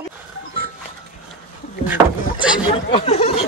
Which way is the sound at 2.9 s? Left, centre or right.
Centre.